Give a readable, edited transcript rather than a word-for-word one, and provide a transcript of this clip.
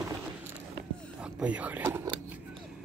Так, поехали.